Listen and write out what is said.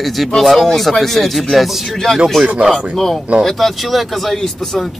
Среди белорусов, и среди, блядь, любых нахуй. Но это от человека зависит, пацаны.